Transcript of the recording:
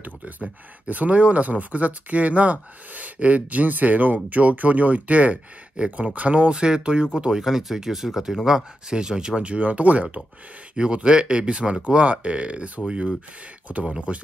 ということですね。で、そのようなその複雑系な人生の状況において、この可能性ということをいかに追求するかというのが政治の一番重要なところであるということで、ビスマルクは、そういう言葉を残して。